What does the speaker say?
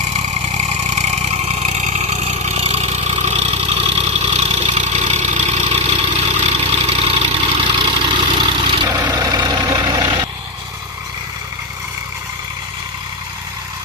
(no speech)